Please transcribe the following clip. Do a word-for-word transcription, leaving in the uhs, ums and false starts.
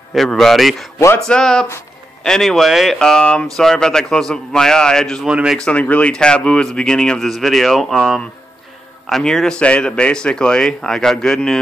Hey everybody, what's up? Anyway, um, sorry about that close-up of my eye. I just want to make something really taboo at the beginning of this video. Um, I'm here to say that basically I got good news.